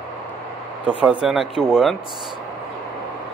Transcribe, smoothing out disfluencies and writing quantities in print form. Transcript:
Tô fazendo aqui o antes.